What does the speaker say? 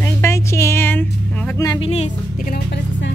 Bye-bye, Chin. Oh, hug na, bilis. Hindi ka naman pala sasama.